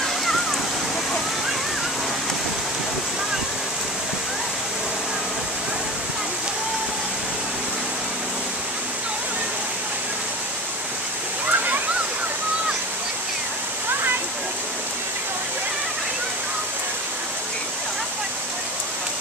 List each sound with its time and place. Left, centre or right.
11.4 s waterfall: right